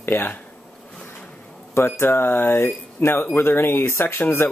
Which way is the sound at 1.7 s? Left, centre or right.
Left.